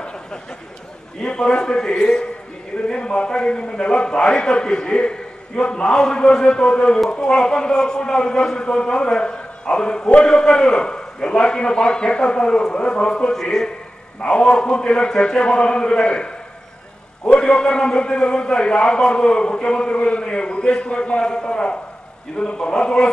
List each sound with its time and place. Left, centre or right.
1.2 s a man's voice: left
13.3 s a man's voice: centre
14.2 s a man's voice: left
17.4 s a man's voice: left